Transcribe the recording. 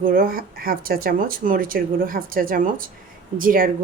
গুঁড়ো হাফ চা চামচ, মরিচের গুঁড়ো হাফ চা চামচ, জিরার গুঁড়ো।